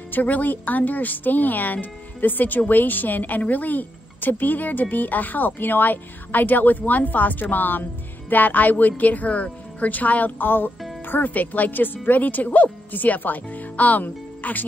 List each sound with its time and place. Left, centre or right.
0.1 s a woman's voice: left